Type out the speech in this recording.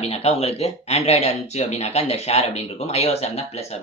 அப்படின்னாக்கா உங்களுக்கு ஆண்ட்ராய்டா இருந்துச்சு அப்படின்னாக்கா இந்த ஷேர் அப்படின்னு இருக்கும், iOS இருந்தால் ப்ளஸ்.